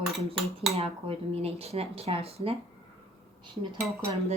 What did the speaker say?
Koydum, zeytinyağı koydum yine içerisine. Şimdi tavuklarımı da